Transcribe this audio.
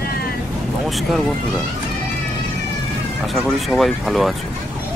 নমস্কার বন্ধুরা, আশা করি সবাই ভালো আছো।